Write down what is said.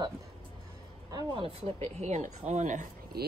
I want to flip it here in the corner.